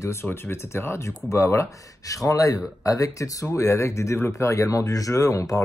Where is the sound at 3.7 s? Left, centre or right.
Left.